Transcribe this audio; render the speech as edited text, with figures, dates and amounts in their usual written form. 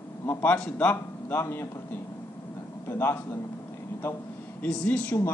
Uma parte da minha proteína, né? Um pedaço da minha proteína. Então, existe uma